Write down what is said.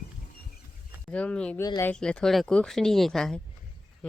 જમી બેલા એટલે થોડાક ઉખડી થાય.